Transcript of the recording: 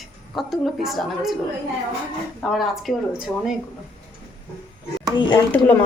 কতগুলো পিস রান্না করেছিল, আবার আজকেও রয়েছে অনেকগুলো। এতগুলো।